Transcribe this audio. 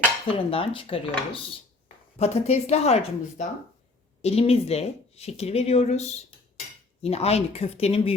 Fırından çıkarıyoruz. Patatesli harcımızdan elimizle şekil veriyoruz. Yine aynı köftenin büyüklüğü.